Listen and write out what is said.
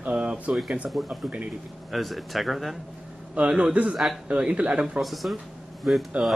So it can support up to 1080p. Is it Tegra then? No, this is Intel Atom processor with.